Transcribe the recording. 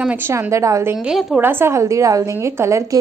Mixture अंदर डाल देंगे, थोड़ा सा हल्दी डाल देंगे कलर के।